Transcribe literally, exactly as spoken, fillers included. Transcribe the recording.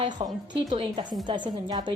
ของที่ตัวเองตัดสินใจเซ็นสัญญาไป